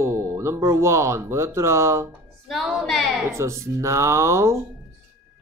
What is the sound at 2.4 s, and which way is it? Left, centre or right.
Speech, centre.